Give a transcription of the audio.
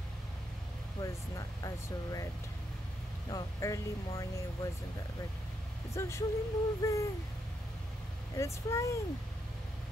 It was not as red. No, early morning it wasn't that red. It's actually moving and it's flying.